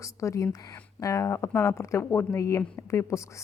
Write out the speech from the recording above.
Сторін. Одна напроти одної випуск.